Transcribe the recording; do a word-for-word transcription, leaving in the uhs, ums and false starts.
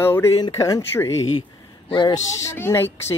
Out in the country where snakes.